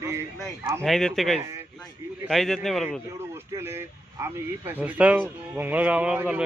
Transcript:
नाही. नाही देत ते काहीच. काही देत नाही बरोबर. एवढं हॉस्टेल आहे, आम्ही ही नुसतं भोंगळ गावाला चालू.